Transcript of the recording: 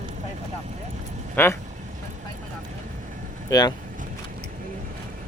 ไฟประดับเนี่ย ฮะ ไฟประดับ ไปยัง